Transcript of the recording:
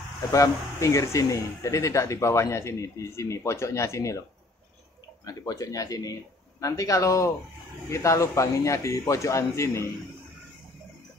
Pinggir sini. Jadi tidak di bawahnya sini, di sini, pojoknya sini loh. Nah, di pojoknya sini. Nanti kalau kita lubanginya di pojokan sini,